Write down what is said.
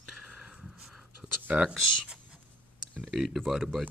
So it's x, and 8 divided by